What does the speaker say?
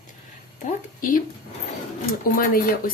Так, і у мене є ось.